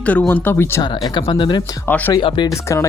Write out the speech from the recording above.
ತರುವಂಥ ವಿಚಾರ. ಯಾಕಪ್ಪ ಅಂತಂದರೆ ಆಶ್ರಯ್ ಅಪ್ಡೇಟ್ಸ್ ಕನ್ನಡ.